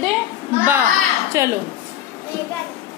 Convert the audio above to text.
बा। चलो।